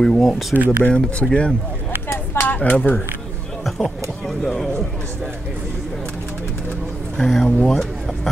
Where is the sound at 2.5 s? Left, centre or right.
Left.